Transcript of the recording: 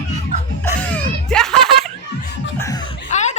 4।